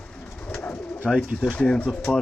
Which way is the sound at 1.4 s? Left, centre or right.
Left.